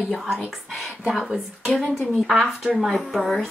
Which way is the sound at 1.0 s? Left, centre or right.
Centre.